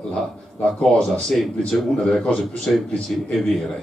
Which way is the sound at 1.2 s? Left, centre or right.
Centre.